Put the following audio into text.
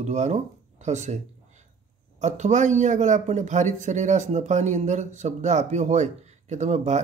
શોધવાનો થશે. અથવા અહીંયા આગળ આપણને ભારિત સરેરાશ નફાની અંદર શબ્દ આપ્યો હોય કે તમે.